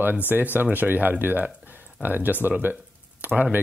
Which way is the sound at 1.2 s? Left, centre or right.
Right.